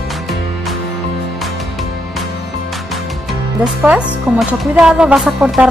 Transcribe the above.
Después, con mucho cuidado, vas a cortar